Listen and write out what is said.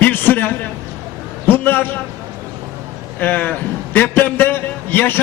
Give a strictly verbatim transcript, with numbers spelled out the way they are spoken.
Bir süre. Bunlar e, depremde yaşanan